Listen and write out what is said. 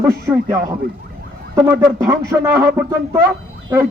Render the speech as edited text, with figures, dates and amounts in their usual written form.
অবশ্যই দেওয়া হবে। তোমাদের ধ্বংস না হওয়া পর্যন্ত এই।